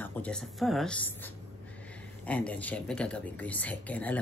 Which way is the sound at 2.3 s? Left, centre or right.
Centre.